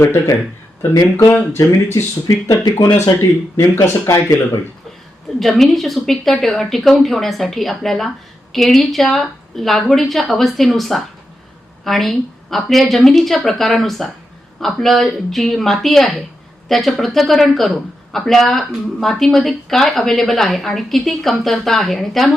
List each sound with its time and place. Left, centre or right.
0.0 s speech: left
1.5 s speech: left
2.2 s speech: left
3.2 s speech: left
5.4 s a man's voice: centre